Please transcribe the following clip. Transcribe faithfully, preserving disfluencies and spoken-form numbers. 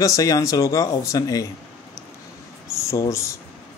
सही आंसर होगा option A, source.